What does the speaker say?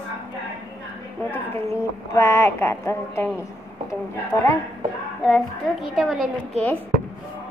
Lepas tu kita lipat ke atas macam ni. Macam ni korang. Lepas tu kita boleh lukis.